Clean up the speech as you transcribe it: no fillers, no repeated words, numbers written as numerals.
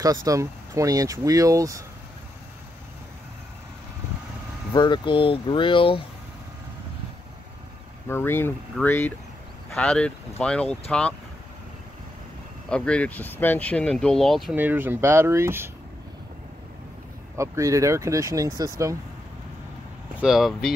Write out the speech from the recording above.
Custom 20-inch wheels, vertical grille, marine grade padded vinyl top, upgraded suspension and dual alternators and batteries, upgraded air conditioning system. It's a V.